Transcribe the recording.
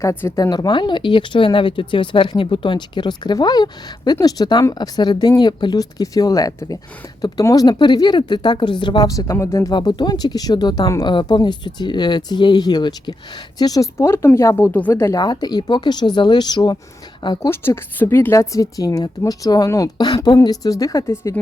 Яка цвіте нормально, і якщо я навіть оці ось верхні бутончики розкриваю, видно, що там всередині пелюстки фіолетові. Тобто можна перевірити, так, розірвавши там один-два бутончики щодо там повністю цієї гілочки. Ці, що спортом, я буду видаляти і поки що залишу кущик собі для цвітіння, тому що, ну, повністю здихатись від